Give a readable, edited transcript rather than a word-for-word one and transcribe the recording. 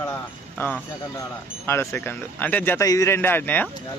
ఆడ సెకండ్. అంటే జత ఇది రెండే ఆడినాయా?